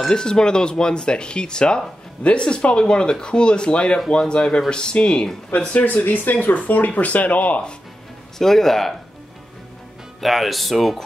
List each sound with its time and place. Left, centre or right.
0.1 s speech: centre
6.0 s speech: left
6.9 s speech: left
8.4 s speech: centre
10.2 s speech: centre